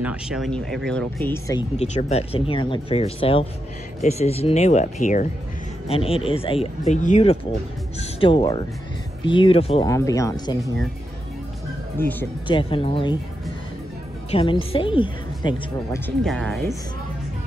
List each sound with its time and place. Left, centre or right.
0.0 s speech: centre
12.0 s speech: centre
12.4 s speech: centre
14.3 s speech: left
16.3 s speech: centre